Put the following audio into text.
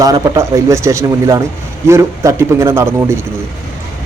പ്രധാനപ്പെട്ട റെയിൽവേ സ്റ്റേഷന് മുന്നിലാണ് ഈ ഒരു തട്ടിപ്പ് ഇങ്ങനെ നടന്നുകൊണ്ടിരിക്കുന്നത്.